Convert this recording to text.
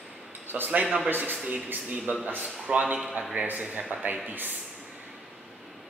So slide number 68 is labeled as chronic aggressive hepatitis.